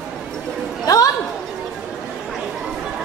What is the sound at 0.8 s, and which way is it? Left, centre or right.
Chatter, left.